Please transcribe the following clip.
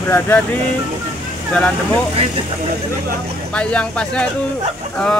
Berada di Jalan Demuk, yang pasnya itu.